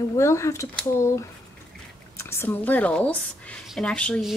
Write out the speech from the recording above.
I will have to pull some littles and actually